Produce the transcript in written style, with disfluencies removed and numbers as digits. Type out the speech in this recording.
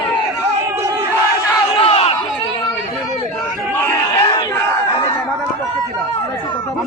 সমাধানের পক্ষে ছিলাম।